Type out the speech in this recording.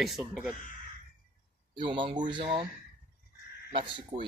Iszod magad. Jó mangó íze van. Mexikói.